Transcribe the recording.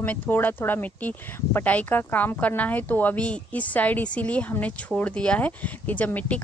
हमें थोड़ा थोड़ा मिट्टी पटाई का काम करना है, तो अभी इस साइड इसीलिए हमने छोड़ दिया है कि जब मिट्टी।